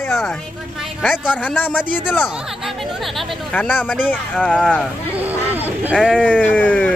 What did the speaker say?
ไหนกอดหันหน้ามาดีด้วยเหรอ หันหน้าไปนู้นหันหน้าไปนู้น หันหน้ามานี่เออ